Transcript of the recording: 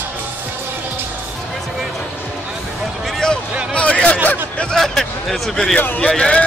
Oh, the video? Oh, yeah. It's a video. Yeah.